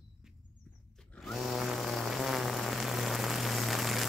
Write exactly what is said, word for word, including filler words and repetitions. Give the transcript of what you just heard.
(no speech)